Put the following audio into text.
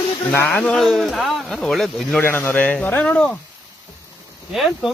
ನಾನು ಒಳ್ಳೇದು. ಇಲ್ಲಿ ನೋಡಿ ಅಣ್ಣನವ್ರೆ. ದೊರೆ ನೋಡು ಏನ್.